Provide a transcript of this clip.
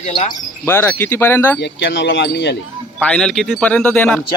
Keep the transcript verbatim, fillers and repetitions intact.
त्याला. बरं, कितीपर्यंत? एक्क्याण्णवला मागणी झाली. फायनल कितीपर्यंत देणार?